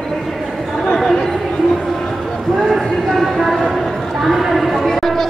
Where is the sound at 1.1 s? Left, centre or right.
Left.